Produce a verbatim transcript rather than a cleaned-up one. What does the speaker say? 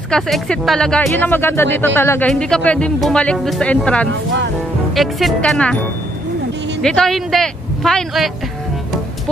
Kasi exit talaga. Yun ang maganda dito talaga. Hindi ka pwedeng bumalik doon sa entrance. Exit ka na. Dito hindi. Fine. Eh.